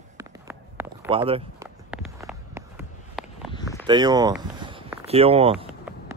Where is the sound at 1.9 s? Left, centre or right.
Centre.